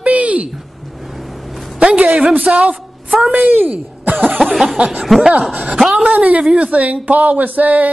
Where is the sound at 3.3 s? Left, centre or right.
Right.